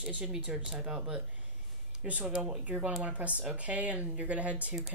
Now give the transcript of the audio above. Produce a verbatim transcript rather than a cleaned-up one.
It shouldn't be too hard to type out, but you're just gonna, you're gonna wanna press okay, and you're gonna head to